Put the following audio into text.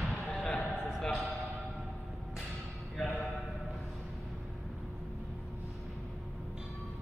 48。